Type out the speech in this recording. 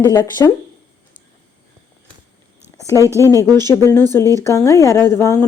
2 லட்சம், ஸ்லைட்லி நெகோஷியபிள்னு சொல்லியிருக்காங்க. யாராவது வாங்கணும்.